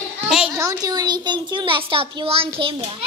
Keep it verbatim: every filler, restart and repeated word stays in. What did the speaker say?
Hey, don't do anything too messed up. You're on camera.